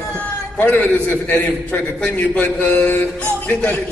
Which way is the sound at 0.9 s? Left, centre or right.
Left.